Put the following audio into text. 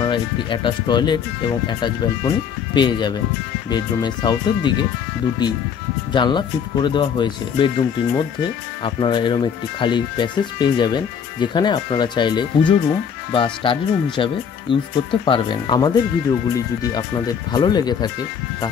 একটি attach toilet এবং attach balcony পেয়ে যাবেন। বেডরুমের সাউথের দিকে দুটি জানলা ফিট করে দেওয়া হয়েছে। বেডরুমটির মধ্যে আপনারা এরকম একটি খালি প্যাসেজ পেয়ে যাবেন, যেখানে আপনারা চাইলে পুজো রুম বা স্টাডি রুম হিসাবে ইউজ করতে পারবেন। আমাদের ভিডিওগুলি যদি আপনাদের ভালো লেগে থাকে।